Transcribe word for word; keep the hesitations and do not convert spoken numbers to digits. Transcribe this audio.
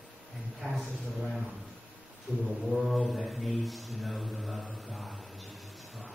and pass it around to a world that needs to know the love of God in Jesus Christ.